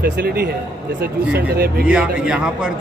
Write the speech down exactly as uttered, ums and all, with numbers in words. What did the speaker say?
Facility है, जैसे juice centre है, यहाँ पर।